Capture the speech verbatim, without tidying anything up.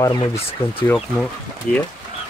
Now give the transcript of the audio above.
Var mı, bir sıkıntı yok mu diye.